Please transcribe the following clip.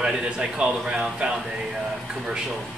What I did is I called around, found a commercial